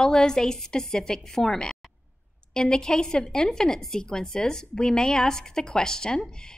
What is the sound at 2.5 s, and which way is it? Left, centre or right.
A woman's voice, centre.